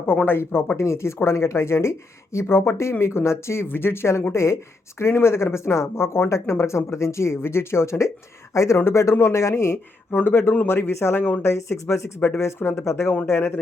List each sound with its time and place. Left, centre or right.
0.3 s speech: left
10.2 s speech: left
11.5 s speech: left
12.8 s speech: left
13.2 s speech: left